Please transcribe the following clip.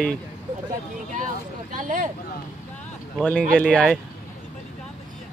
Bowling के लिए आए।